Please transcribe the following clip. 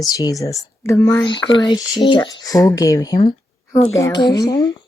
Jesus. The man Christ Jesus. Who gave him Who gave him.